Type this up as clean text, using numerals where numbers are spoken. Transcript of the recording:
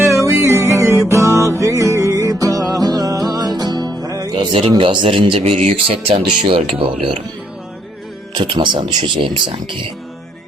Gözlerim gözlerinde bir yüksekten düşüyor gibi oluyorum. Tutmasan düşeceğim sanki.